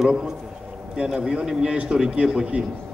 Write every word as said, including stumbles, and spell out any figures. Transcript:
Ανθρώπων και αναβιώνει μια ιστορική εποχή.